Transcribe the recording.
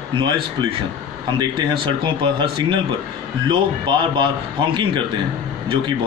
Noise pollution, हम देखते हैं सड़कों पर हर सिग्नल पर लोग बार बार हॉकिंग करते हैं, जो कि बहुत।